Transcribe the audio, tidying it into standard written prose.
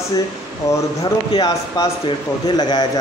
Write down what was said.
और घरों के आसपास पेड़ पौधे लगाया जाए।